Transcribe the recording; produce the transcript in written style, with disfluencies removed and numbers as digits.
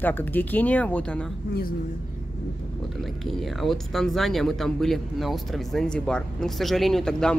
Так, а где Кения? Вот она. Не знаю. Вот она, Кения. А вот в Танзании мы там были на острове Занзибар. Но, к сожалению, тогда